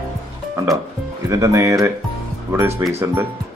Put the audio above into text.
കണ്ടോ, ഇതിന്റെ നേരെ ഇവിടെ ഒരു സ്പേസ് ഉണ്ട്.